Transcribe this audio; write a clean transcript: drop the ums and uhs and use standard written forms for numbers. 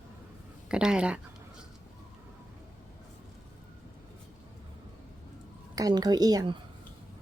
ก็ได้ละ กันเขาเอียง